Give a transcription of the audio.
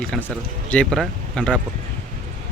ಇಲ್ಲಿ ಕಾಣಿಸ್ತಾ ಇರೋದು ಜಯಪುರ, ಕನ್ರಾಪುರ.